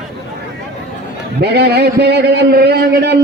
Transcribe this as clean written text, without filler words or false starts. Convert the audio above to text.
बघा भाऊ, बघा रांगड्या.